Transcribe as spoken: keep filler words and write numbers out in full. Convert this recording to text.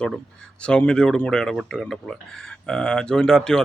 സൗമ്യതയോടും കൂടെ ഇടപെട്ട് കണ്ടപ്പോൾ joint R T O.